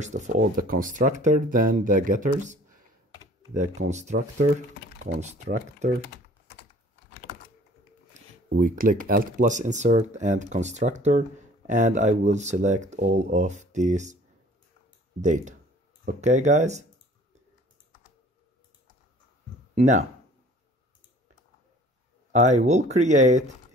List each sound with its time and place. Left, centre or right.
0.0 s speech: right
3.5 s speech: right
8.5 s speech: right
15.2 s speech: right
19.7 s speech: right
22.3 s speech: right